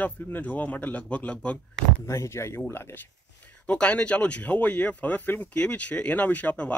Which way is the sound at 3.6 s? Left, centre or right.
Centre.